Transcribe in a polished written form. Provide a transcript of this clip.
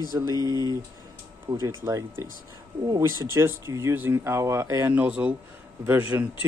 Easily put it like this. Or we suggest you using our AirNozzle version